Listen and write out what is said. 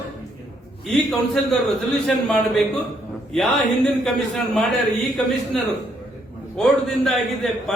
ಈ council resolution ಮಾಡಬೇಕು. ಯಾ ಹಿಂದಿನ ಕಮಿಷನರ್ ಮಾಡ್ಯಾರ, ಈ ಕಮಿಷನರ್ ಕೋರ್ಟ್ದಿಂದ ಆಗಿದೆ.